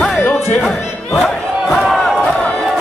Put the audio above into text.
I don't hear.